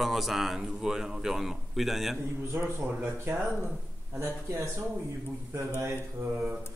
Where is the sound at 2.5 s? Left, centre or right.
Right.